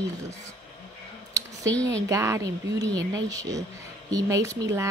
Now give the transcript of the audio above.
Jesus. Seeing God in beauty and nature, He makes me lie.